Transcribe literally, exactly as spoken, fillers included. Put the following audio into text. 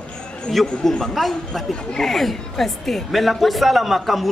Yo kobomba ngai, nga mpe nakobomba yo. Pasteur. Mais nakosala makambo.